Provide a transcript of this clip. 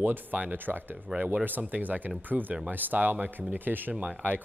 Would find attractive, right? What are some things I can improve there? My style, my communication, my eye